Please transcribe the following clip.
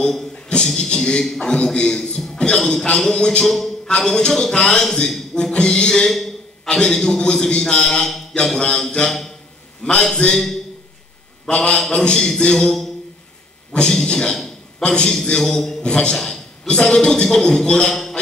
Dushigikire uwo mugenzo kugira ngo dutange umuco, hama umuco dutanze ukwire abenegihugu bose b'intara ya Muramvya, maze barushirizeho gushyigikirana, barushirizeho gufashanya. Dusanzwe tuzi ko mubikora.